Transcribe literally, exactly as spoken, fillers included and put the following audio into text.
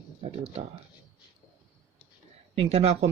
มาดูต่อ หนึ่งธันวาคม